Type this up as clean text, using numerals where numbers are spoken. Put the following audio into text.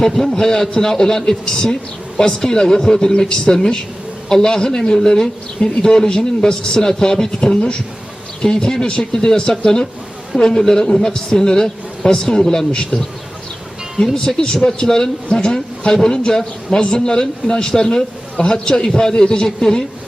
Toplum hayatına olan etkisi baskıyla yok edilmek istenmiş, Allah'ın emirleri bir ideolojinin baskısına tabi tutulmuş, keyfi bir şekilde yasaklanıp bu emirlere uymak isteyenlere baskı uygulanmıştı. 28 Şubatçıların gücü kaybolunca mazlumların inançlarını rahatça ifade edecekleri